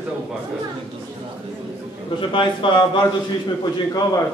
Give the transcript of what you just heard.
Za uwagę. Proszę Państwa, bardzo chcieliśmy podziękować.